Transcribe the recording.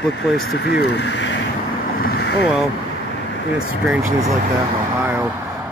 Public place to view. Oh well, you get strange things like that in Ohio.